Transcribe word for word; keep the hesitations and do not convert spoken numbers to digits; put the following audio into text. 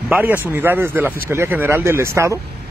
Varias unidades de la Fiscalía General del Estado.